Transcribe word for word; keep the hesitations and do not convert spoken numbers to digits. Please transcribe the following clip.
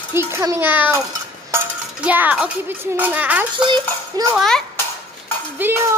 Be coming out. Yeah, I'll keep you tuned on that. Actually, you know what? This video.